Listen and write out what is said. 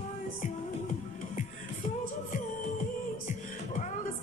Fold your face. World is.